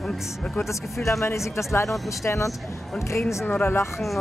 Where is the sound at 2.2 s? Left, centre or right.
Left.